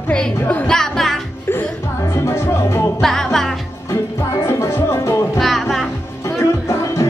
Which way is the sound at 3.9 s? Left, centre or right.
Left.